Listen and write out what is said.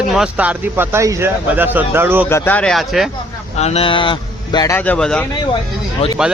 મસ્ત આરતી પતાઈ છે. બધા શ્રદ્ધાળુઓ ગતા રહ્યા છે અને બેઠા છે બધા. બધા.